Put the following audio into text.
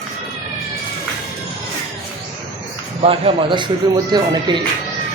বাঘা মাজার শরীফের মধ্যে অনেকেই।